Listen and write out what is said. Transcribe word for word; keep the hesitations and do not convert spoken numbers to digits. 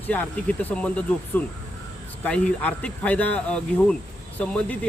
आर्थिक हितसंबंध जोपासून काही आर्थिक फायदा अ, घेऊन संबंधित.